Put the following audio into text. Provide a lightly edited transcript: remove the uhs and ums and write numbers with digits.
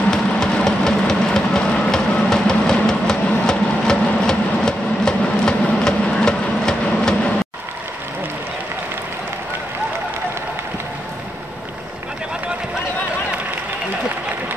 (no speech)